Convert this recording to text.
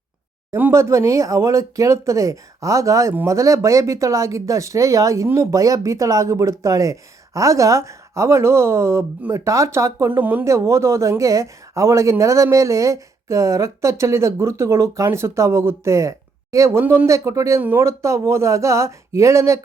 ಎಂಬ ಧ್ವನಿ ಅವಳು ಕೇಳುತ್ತದೆ. ಆಗ ಮೊದಲೇ ಭಯಭೀತಳಾಗಿದ್ದ ಶ್ರೇಯ ಇನ್ನೂ ಭಯಭೀತಳಾಗಿಬಿಡುತ್ತಾಳೆ. ಆಗ ಅವಳು ಟಾರ್ಚ್ ಹಾಕ್ಕೊಂಡು ಮುಂದೆ ಓದೋದಂಗೆ ಅವಳಿಗೆ ನೆಲದ ಮೇಲೆ ರಕ್ತ ಚೆಲ್ಲಿದ ಗುರುತುಗಳು ಕಾಣಿಸುತ್ತಾ ಹೋಗುತ್ತೆ. ಒಂದೊಂದೇ ಕೊಠಡಿಯನ್ನು ನೋಡುತ್ತಾ ಹೋದಾಗ ಏಳನೇ.